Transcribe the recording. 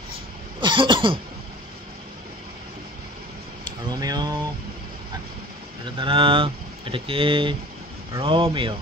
Romeo, এটা দ্বারা, এটা কে? রোমিও।